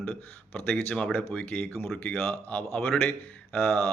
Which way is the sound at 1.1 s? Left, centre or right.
Left.